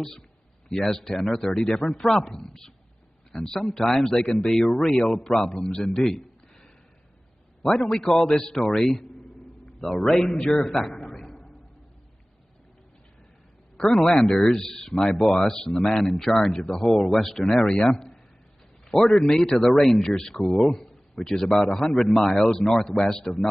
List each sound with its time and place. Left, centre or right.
0.7 s speech: centre
6.0 s a sound: centre
7.8 s speech: centre
10.6 s a man's voice: centre
14.0 s speech: centre